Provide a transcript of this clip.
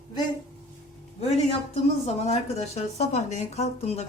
Ve böyle yaptığımız zaman arkadaşlar, sabahleyin kalktığımda.